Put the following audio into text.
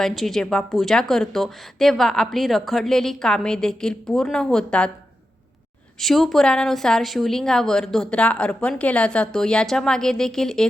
जेव्हा पूजा करतो तेव्हा आपली रखडलेली कामे देखील पूर्ण होतात. शिवपुराणानुसार शिवलिंगावर धोत्रा अर्पण केला जातो. याच्या मागे देखील एक.